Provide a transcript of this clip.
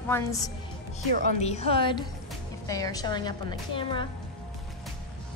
Ones here on the hood, if they are showing up on the camera.